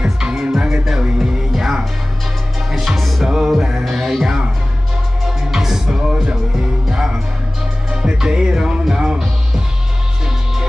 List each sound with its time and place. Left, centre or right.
0.0 s music: centre
3.0 s music: centre
3.3 s music: centre